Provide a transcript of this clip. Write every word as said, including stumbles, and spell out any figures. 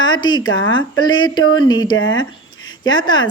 တိကာပလေတိုနီတံယတ။